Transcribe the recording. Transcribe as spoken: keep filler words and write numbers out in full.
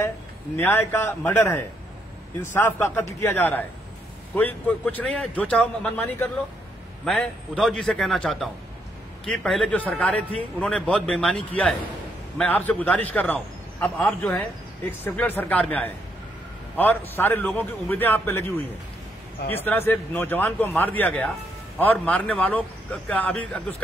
न्याय का मर्डर है, इंसाफ का कत्ल किया जा रहा है। कोई, कोई कुछ नहीं है, जो चाहो मनमानी कर लो। मैं उद्धव जी से कहना चाहता हूं कि पहले जो सरकारें थी उन्होंने बहुत बेईमानी किया है। मैं आपसे गुजारिश कर रहा हूं, अब आप जो है एक सेकुलर सरकार में आए हैं और सारे लोगों की उम्मीदें आप पे लगी हुई हैं। इस तरह से एक नौजवान को मार दिया गया और मारने वालों का अभी उसका।